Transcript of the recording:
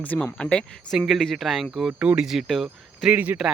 Maximum అంటే single digit rank, 2 digit, 3 digit.